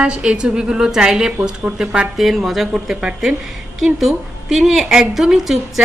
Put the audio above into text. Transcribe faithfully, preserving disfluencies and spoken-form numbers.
এই ছবিগুলো চাইলে পোস্ট করতে পারতেন, মজা করতে পারতেন, কিন্তু তিনি একদমই চুপচাপ।